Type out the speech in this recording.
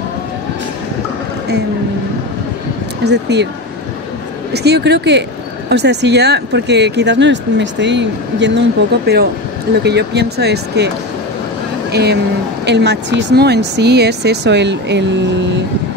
Es decir, es que yo creo que, o sea, si ya, porque quizás no me estoy yendo un poco, pero lo que yo pienso es que el machismo en sí es eso, el